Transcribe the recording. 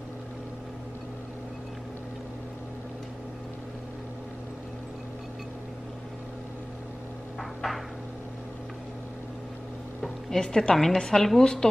Este también es al gusto.